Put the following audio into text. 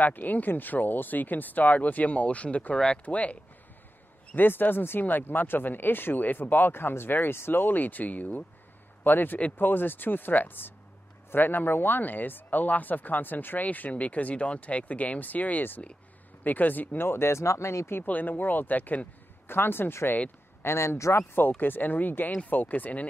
Back in control so you can start with your motion the correct way. This doesn't seem like much of an issue if a ball comes very slowly to you, but it poses two threats. Threat number one is a loss of concentration because you don't take the game seriously. Because you know, there's not many people in the world that can concentrate and then drop focus and regain focus in an